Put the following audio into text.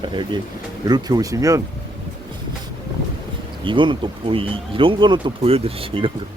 여기 이렇게 오시면 이거는 또 이런 거는 또 보여드리지 이런 거.